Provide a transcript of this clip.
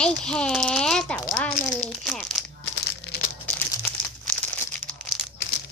ไม่แท้แต่ว่ามันมีแท็ก